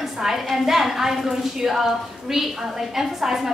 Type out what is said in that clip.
Side, and then I'm going to emphasize my.